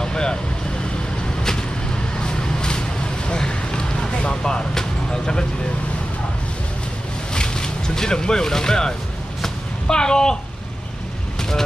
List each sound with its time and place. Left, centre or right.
0.0 s vehicle: centre
2.1 s vehicle: left
3.3 s a sound: left
7.3 s speech: centre
9.4 s a sound: centre
11.3 s vehicle: centre